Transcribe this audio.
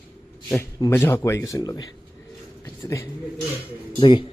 মেজো কাকু আই গেছইন লগে। আচ্ছা রে। দেখি।